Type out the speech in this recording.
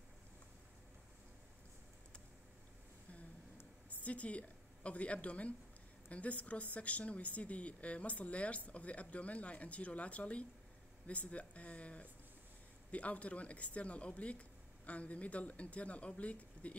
CT of the abdomen. In this cross section, we see the muscle layers of the abdomen lie anterolaterally. This is the outer one external oblique, and the middle internal oblique, the